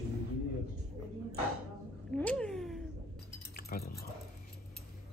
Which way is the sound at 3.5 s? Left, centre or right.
Left.